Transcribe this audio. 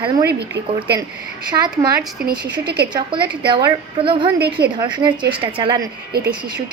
ঝালমুড়ি বিক্রি করতেন। 7 মার্চ তিনি শিশুটিকে চকোলেট দেওয়ার প্রলোভন দেখিয়ে ধর্ষণের চেষ্টা চালান। এতে শিশুটি